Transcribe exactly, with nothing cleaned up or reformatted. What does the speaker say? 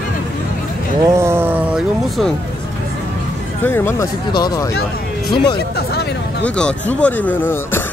와, 이거 무슨 평일 맞나 싶기도 하다, 이거. 주말, 그러니까 주말이면은.